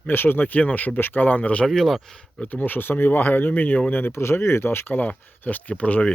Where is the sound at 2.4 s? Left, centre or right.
Left.